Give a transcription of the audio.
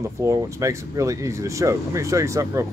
The floor, which makes it really easy to show. Let me show you something real